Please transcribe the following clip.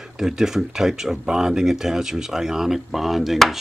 There are different types of bonding attachments, ionic bonding and